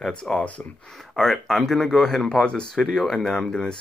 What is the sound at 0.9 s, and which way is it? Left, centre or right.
Speech, centre.